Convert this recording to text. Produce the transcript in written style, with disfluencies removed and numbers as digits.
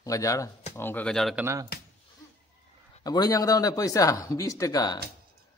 ᱜᱟᱡᱟᱲ, ᱚᱱᱠᱟ ᱜᱟᱡᱟᱲ ᱠᱟᱱᱟ᱾ ᱵᱩᱲᱦᱤ ᱧᱟᱢ ᱠᱮᱫᱟ ᱚᱸᱰᱮ ᱯᱚᱭᱥᱟ 20 ᱴᱟᱠᱟ᱾